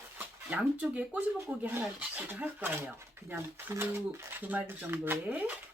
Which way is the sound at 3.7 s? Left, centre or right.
Right.